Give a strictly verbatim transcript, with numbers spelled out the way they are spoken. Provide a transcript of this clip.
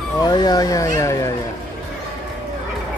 Oh ya ya ya ya ya.